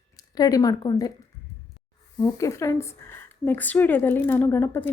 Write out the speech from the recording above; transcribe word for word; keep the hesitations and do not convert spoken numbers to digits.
Ready ಮಾಡಿಕೊಂಡೆ. Okay friends, next ವೀಡಿಯೋದಲ್ಲಿ ನಾನು ಗಣಪತಿ.